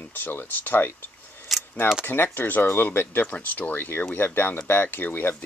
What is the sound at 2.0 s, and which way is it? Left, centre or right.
Speech, left.